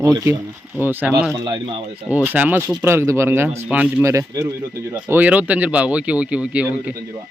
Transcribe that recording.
Okay. ஓ, செம்ம. Wash பண்ணலாம், எதுவுமே ஆகாது சார். ஓ, செம்ம சூப்பராக இருக்குது பாருங்க, ஸ்பாஞ்ச் மாதிரி. வெறும் 25 ரூபா. ஓ, 25 ரூபா. Okay okay okay okay. 25 ரூபா.